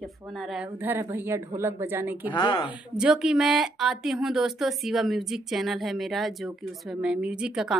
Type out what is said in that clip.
Phone आ रहा है, उधर है भैया ढोलक बजाने के लिए। जो कि मैं आती हूँ दोस्तों, शिवा म्यूजिक चैनल है मेरा, जो कि उसमें मैं म्यूजिक का काम।